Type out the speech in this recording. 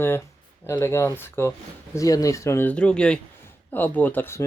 Elegancko z jednej strony, z drugiej. A było tak w sumie.